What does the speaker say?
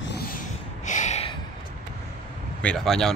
Mira, bañado.